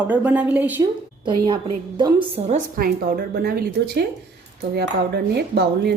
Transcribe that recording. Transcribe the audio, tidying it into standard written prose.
Powder બનાવી લઈશું. તો અહીંયા આપણે એકદમ સરસ ફાઇન પાવડર બનાવી લીધો છે. તો હવે આ પાવડરને એક બાઉલની